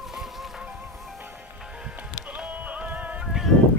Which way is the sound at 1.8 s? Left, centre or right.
Centre.